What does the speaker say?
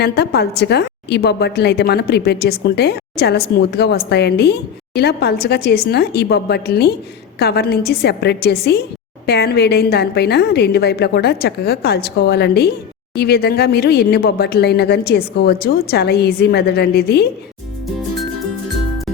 అంత పల్చగా ఈ బొబ్బట్లను అయితే మనం ప్రిపేర్ చేసుకుంటే చాలా స్మూత్గా వస్తాయండి. ఇలా పల్చగా చేసిన ఈ బొబ్బట్లని కవర్ నుంచి సెపరేట్ చేసి ప్యాన్ వేడైన దానిపైన రెండు వైపులా కూడా చక్కగా కాల్చుకోవాలండి. ఈ విధంగా మీరు ఎన్ని బొబ్బట్లు అయినా కానీ చేసుకోవచ్చు. చాలా ఈజీ మెథడ్ అండి ఇది.